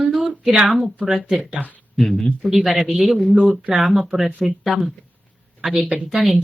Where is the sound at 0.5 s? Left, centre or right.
Centre.